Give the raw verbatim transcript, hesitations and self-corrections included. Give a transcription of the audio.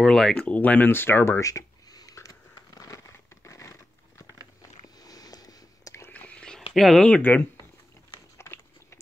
Or like lemon Starburst. Yeah, those are good.